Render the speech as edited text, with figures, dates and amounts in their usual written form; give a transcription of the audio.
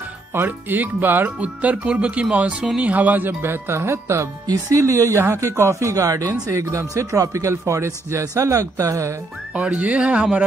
और एक बार उत्तर पूर्व की मौसूनी हवा जब बहता है तब। इसीलिए यहाँ के कॉफी गार्डन्स एकदम से ट्रॉपिकल फॉरेस्ट जैसा लगता है। और ये है हमारा।